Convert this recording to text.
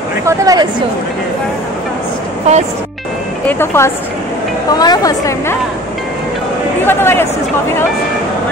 কতবার এসছো? ফার্স্ট। এই তো ফার্স্ট, তোমারও ফার্স্ট টাইম না? তুই কতবার এসছিস কফি হাউস?